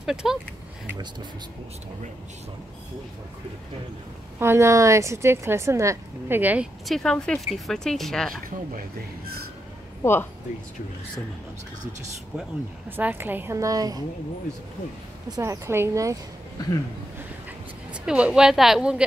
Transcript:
For a top. I wear stuff from Sports Direct, which is like 45 quid a pair now. I know, it's ridiculous, isn't it? There you go, £2.50 for a t-shirt. You can't wear these. What? These during the summer months because they just sweat on you. Exactly, I know. What is the point? Exactly, no. Tell you what, wear that, it won't get.